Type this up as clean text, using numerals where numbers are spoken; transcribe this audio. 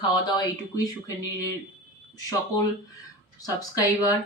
খাওয়া দাওয়া এইটুকুই। সুখের নীড়ের সকল সাবস্ক্রাইবার।